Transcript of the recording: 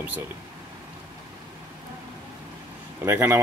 Sorry. তাহলে এখানে।